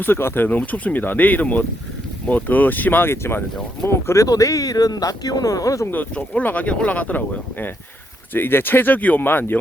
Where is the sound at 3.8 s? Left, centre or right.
Left.